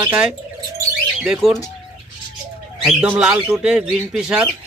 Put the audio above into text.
এলাকায়। দেখুন একদম লাল টুটে গ্রিন ফিশার।